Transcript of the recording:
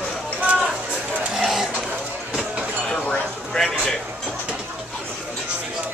Brand new day.